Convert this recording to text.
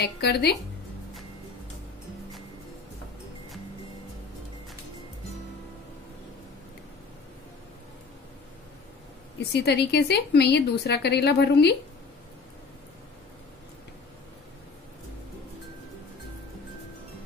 Pack कर दें। इसी तरीके से मैं ये दूसरा करेला भरूंगी।